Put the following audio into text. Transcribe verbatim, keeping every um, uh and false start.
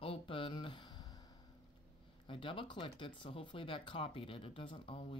Open. I double clicked it, so hopefully that copied it. It doesn't always.